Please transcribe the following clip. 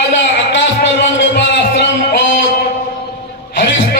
आकाश पहलवान गोपाल आश्रम और हरीश।